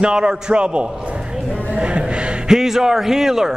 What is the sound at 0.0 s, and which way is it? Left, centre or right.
A man's voice, centre.